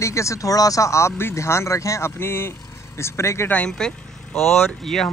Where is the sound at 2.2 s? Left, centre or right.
Left.